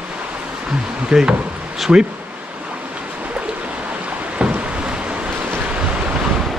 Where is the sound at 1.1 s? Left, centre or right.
Right.